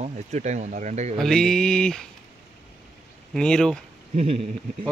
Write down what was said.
ಎಷ್ಟು ಟೈಮ್? ಒಂದು 6 ಗಂಟೆಗೆ. ಅಲ್ಲಿ ನೀರು.